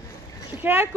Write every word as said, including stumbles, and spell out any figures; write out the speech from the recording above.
Jij.